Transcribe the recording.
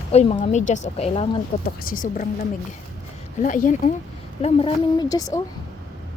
Uy, mga medyas, oh, kailangan ko to kasi sobrang lamig. Hala, ayan oh. Hala, maraming medyas oh.